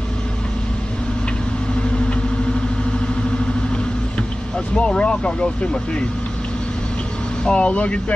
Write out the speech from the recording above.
That small rock all goes through my teeth. Oh, look at